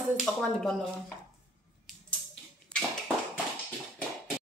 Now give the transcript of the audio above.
অকণমান lip balm লগাম।